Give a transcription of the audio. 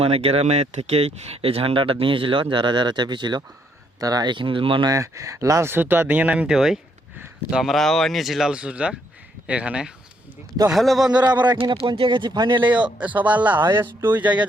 মানে গ্রামে থেকেই এই ঝান্ডাটা দিয়েছিল, যারা যারা চাপিয়েছিল তারা এখানে মানে লাল সুতা দিয়ে নামতে হয়। তো আমরাও আনিয়েছি লাল সুতা এখানে। তো হ্যালো বন্ধুরা, আমরা এখানে পৌঁছে গেছি ফাইনালি সবার হাইয়েস্ট ওই জায়গা।